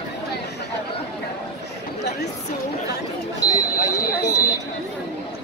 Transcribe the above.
That is so funny.